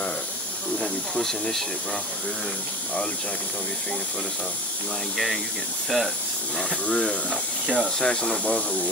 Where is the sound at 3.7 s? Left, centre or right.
Left.